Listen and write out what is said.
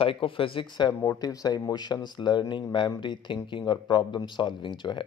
Psychophysics है, motives है, emotions, learning, memory, thinking और प्रॉब्लम सॉल्विंग जो है।